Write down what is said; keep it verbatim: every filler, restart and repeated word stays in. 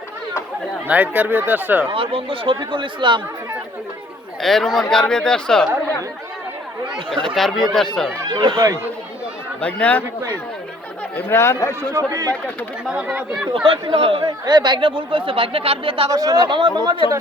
নাহিদ, কার বিয়েতে আসছো? আমার বন্ধু শফিকুল ইসলাম। এ রোমান, কার বিয়েতে আসছো? কার বিয়েতে আসছো? ভাগনা ইমরান। এই বাইকটা ভুল কইছে, বাইকটা কার বিয়েতে আবার শোনো।